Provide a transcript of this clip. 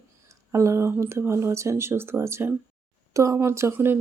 আল্লাহর রহমতে ভালো আছেন, সুস্থ আছেন। তো আমার যখনই